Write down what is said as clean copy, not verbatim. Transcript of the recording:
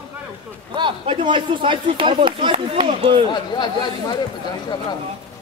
Haide, mai sus, hai sus, hai sus, hai sus, bă! Haide, haide, haide, mai repede, așa, bravo.